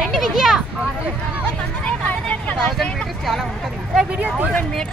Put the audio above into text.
విజయ. 1000 metres చాలా ఉంటుంది.